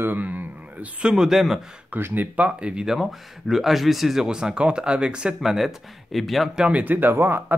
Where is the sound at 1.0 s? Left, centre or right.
Centre.